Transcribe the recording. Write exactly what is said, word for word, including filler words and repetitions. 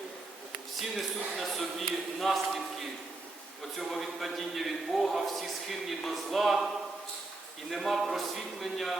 Всі несуть на собі наслідки оцього відпадіння від Бога, всі схильні до зла, і нема просвітлення.